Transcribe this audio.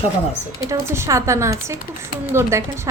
7 আনা আছে। এটা হচ্ছে 7 আনা আছে, খুব সুন্দর দেখেন।